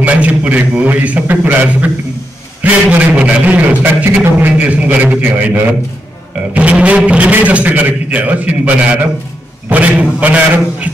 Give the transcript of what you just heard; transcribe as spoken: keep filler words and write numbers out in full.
मान्छे पुरेको, यी सबै कुराहरू सबै क्रिएट गरेको हुनाले यो साँच्चीकै डकुमेन्टेसन गरेको चाहिँ होइन। फिल्मै फिल्मै जस्तै गरेर खिचे हो, सिन बनाएर बनेको बनाएर।